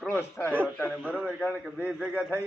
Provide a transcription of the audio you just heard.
Cross થાય અટાણે, બરોબર? કારણ કે બે ભેગા થાય.